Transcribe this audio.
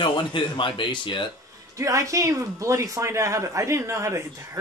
No one hit my base yet. Dude, I can't even bloody find out how to... I didn't know how to hurt.